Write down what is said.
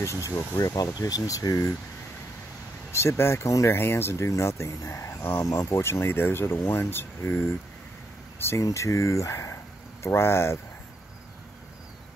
Who are career politicians who sit back on their hands and do nothing. Unfortunately, those are the ones who seem to thrive.